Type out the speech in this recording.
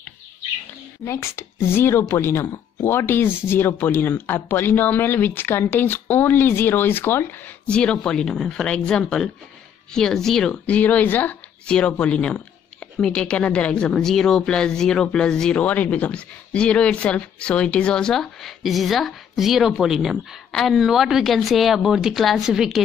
Next, zero polynomial. What is zero polynomial? A polynomial which contains only 0 is called zero polynomial. For example, here 0, 0 is a zero polynomial. Let me take another example. 0 plus 0 plus 0, what it becomes? 0 itself. So it is also, this is a zero polynomial. And what we can say about the classification?